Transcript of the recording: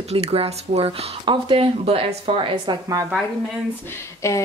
Grasp for often, but as far as like my vitamins and